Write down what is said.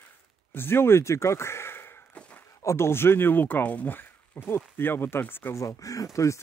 Сделайте как одолжение лукавому. Вот я бы так сказал. То есть